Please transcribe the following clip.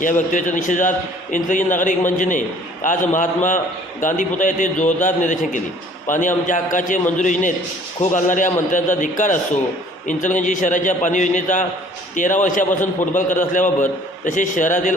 या वक्तव्याच्या निषेधात इचलकरंजी नागरिक मंचने आज महात्मा गांधी पुतळा येथे जोरदार निदर्शन केले. पाणी आमच्या हक्काचे मंजूर योजनेत खो घालणाऱ्या मंत्र्यांचा धिक्कार असो. इचलकरंजी शहराच्या पाणी योजनेचा 13 वर्षापासून फुटबॉल करत असल्याबाबत तसेच शहरातील.